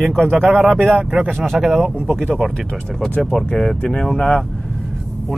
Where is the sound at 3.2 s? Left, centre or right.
Centre.